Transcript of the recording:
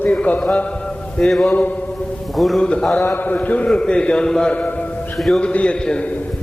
কথা এবং গুরুধারা প্রচুর রূপে জানবার সুযোগ দিয়েছেন।